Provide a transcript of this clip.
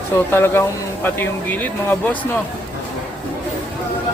So talagang pati yung gilid, mga boss, no?